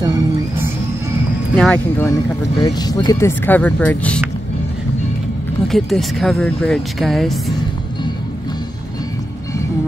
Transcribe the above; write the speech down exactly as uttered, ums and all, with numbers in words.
So neat. Now I can go in the covered bridge. Look at this covered bridge. Look at this covered bridge, guys. Oh.